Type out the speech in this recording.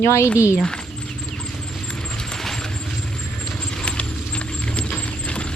ย่อยดีเนาะ